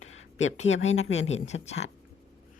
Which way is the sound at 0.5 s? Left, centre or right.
Left.